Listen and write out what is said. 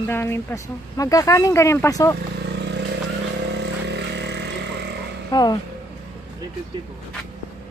Ang daming paso. Magkakaning ganyan paso? Oo. 350 po.